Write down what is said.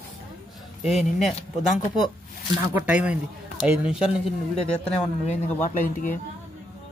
ఏ నిన్నే దానికోపో, నాకు కూడా టైం అయింది. 5 నిమిషాల నుంచి నేను వీడియో తీస్తూనే ఉన్నాను, నువ్వేంది ఇంకా బాట్లేదు ఇంటికి?